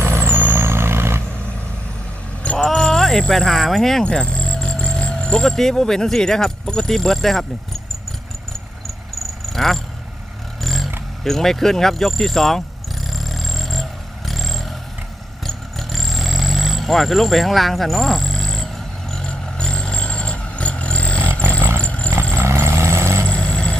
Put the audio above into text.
โอ้ยแปดหามาแห้งเถอะ ปกติบ่เป็นทั้งสี่นะครับ ปกติเบิร์ดได้ครับนี่ อ่ะ ถึงไม่ขึ้นครับยกที่สอง ว่าคือลงไปข้างล่างสันเนาะ